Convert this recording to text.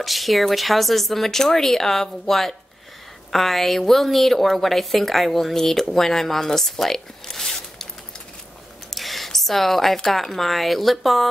Here, which houses the majority of what I will need or what I think I will need when I'm on this flight. So I've got my lip balm.